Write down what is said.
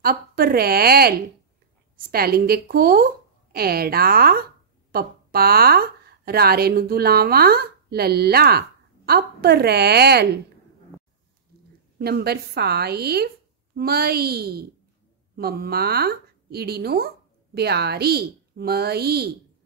अप्रैल। Spelling देखो, ऐड़ा पप्पा रारे नु दुलावा लल्ला, अप्रैल। Number 5 मई। मम्मा ईड़ी नु ब्यारी, मई।